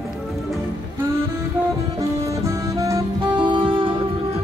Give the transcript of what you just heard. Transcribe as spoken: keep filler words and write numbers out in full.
(no speech)